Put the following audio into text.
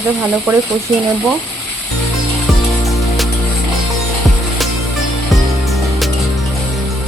ভালো করে কষিয়ে নেব।